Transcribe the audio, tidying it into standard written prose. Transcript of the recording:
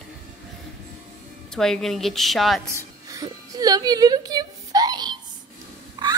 That's why you're gonna get shots. Love your little cute face.